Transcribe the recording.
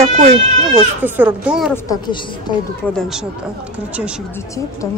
Такой, ну вот, 140 долларов. Так, я сейчас отойду подальше от кричащих детей, потому